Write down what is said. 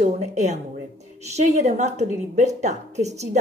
E amore. Scegliere è un atto di libertà che si dà.